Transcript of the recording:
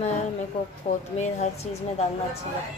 मेरे को कोतमीर हर चीज़ में डालना अच्छा लगता है।